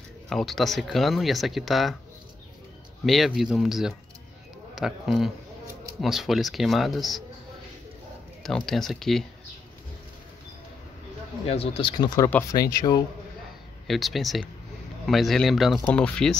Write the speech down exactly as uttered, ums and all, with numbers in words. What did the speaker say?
A outra tá secando e essa aqui tá meia vida, vamos dizer. Tá com umas folhas queimadas. Então tem essa aqui. E as outras que não foram pra frente eu, eu dispensei. Mas relembrando como eu fiz.